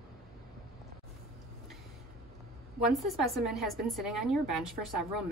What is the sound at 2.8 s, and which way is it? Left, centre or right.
A woman's voice, centre.